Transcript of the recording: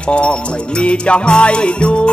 ก็ไม่มีจะให้ดู